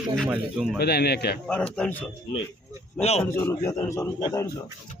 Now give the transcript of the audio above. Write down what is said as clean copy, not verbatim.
44. બધાને એક એક. ભારત 300, 300 રૂપિયા, 300 રૂપિયા, 300.